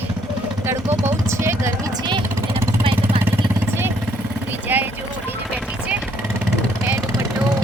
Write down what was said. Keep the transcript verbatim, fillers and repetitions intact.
તડકો બહુ જ છે, ગરમી છે. એના પપ્પાએ તો બાંધી દીધું છે. બીજાએ જો ઓઢીને બેઠી છે. મેં દુપટ્ટો.